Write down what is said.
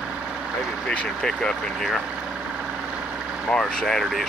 Maybe fishing pick up in here. Tomorrow's Saturday.